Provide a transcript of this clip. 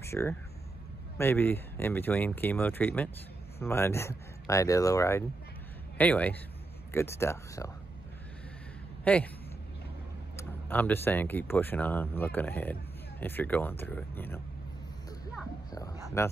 Sure. Maybe in between chemo treatments. Might do a little riding. Anyways, good stuff. So, hey, I'm just saying keep pushing on, looking ahead if you're going through it, you know. So, nothing.